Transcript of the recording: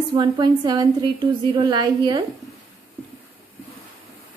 1.7320 lie here.